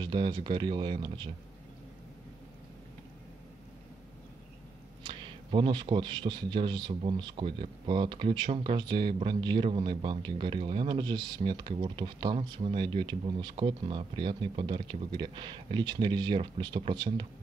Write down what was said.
С Gorilla Energy. Бонус-код. Что содержится в бонус-коде? Под ключом каждой брендированной банки Gorilla Energy с меткой World of Tanks вы найдете бонус-код на приятные подарки в игре. Личный резерв плюс 100%